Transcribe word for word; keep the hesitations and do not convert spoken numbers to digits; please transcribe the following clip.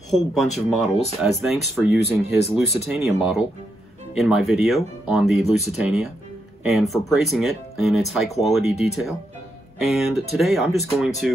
Whole bunch of models as thanks for using his Lusitania model in my video on the Lusitania and for praising it in its high quality detail. And today I'm just going to